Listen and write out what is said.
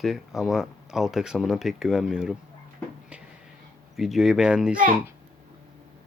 Ama alt aksamına pek güvenmiyorum. Videoyu beğendiysen.